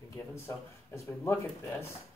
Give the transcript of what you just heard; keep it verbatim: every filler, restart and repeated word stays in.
Given. So as we look at this,